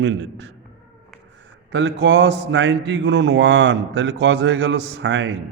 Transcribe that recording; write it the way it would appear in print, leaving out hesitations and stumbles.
Minute. তাহলে কস 90 গুণন 1, তাহলে কস হয়ে গেল সাইন।